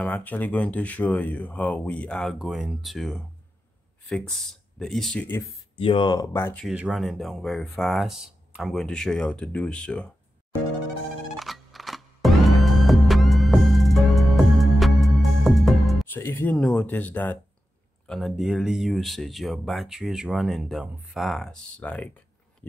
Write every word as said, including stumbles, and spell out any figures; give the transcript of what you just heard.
I'm actually going to show you how we are going to fix the issue if your battery is running down very fast. I'm going to show you how to do so. So if you notice that on a daily usage your battery is running down fast, like